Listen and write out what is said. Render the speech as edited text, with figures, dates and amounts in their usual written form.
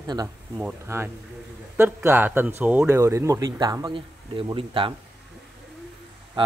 Xem nào, 1 2. Tất cả tần số đều đến 108 bác nhé, đều 108.